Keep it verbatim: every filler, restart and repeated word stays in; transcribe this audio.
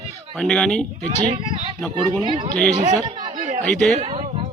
బండి కానీ తెచ్చి నా కొడుకును ఇట్లా చేసింది సార్. అయితే.